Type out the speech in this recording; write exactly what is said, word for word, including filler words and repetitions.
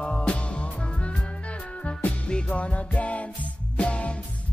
We gonna dance, dance.